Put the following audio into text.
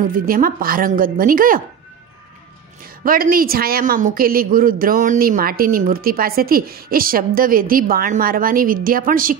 વિદ્યામાં પારંગત બની ગયો. વડની છાયામાં મૂકેલી ગુરુ દ્રોણની માટીની મૂર્તિ પાસેથી એ શબ્દવેધી બાણ મારવાની વિદ્યા પણ શીખ્યો.